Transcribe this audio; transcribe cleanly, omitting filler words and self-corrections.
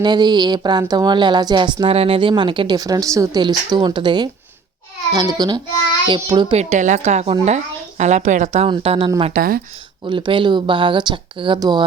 అనేది ఏ ప్రాంతం వాళ్ళు ఎలా చేస్తున్నారు అనేది మనకి డిఫరెన్స్ తెలుస్తూ ఉంటుంది. అందుకని ఎప్పుడు పెట్టేలా కాకుండా అలా పెడతా ఉంటానన్నమాట. ఉల్లిపాయలు బాగా చక్కగా.